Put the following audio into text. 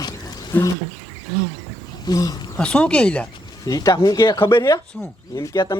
આ શું કે ઈલા? રીટા હું કે ખબર છે? શું? એમ કે તમે.